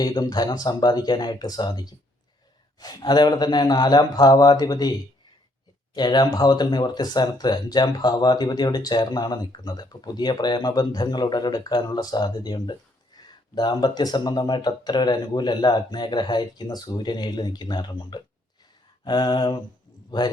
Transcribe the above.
ചെയ്തും ധനം സമ്പാദിക്കാനായിട്ട് സാധിക്കും. അതേപോലെ തന്നെ നാലാം ഭാവാധിപതി ഏഴാം ഭാവത്തിൽ നിവർത്തി സ്ഥാനത്ത് അഞ്ചാം ഭാവാധിപതിയോട് ചേർന്നാണ് നിൽക്കുന്നത്. അപ്പോൾ പുതിയ പ്രേമബന്ധങ്ങൾ ഉടലെടുക്കാനുള്ള സാധ്യതയുണ്ട്. ദാമ്പത്യ സംബന്ധമായിട്ട് അത്ര ഒരു അനുകൂലമല്ല ആഗ്നേയഗ്രഹമായിരിക്കുന്ന സൂര്യൻ ഏഴിൽ നിൽക്കുന്ന കാരണം കൊണ്ട്. ഭാര്യ.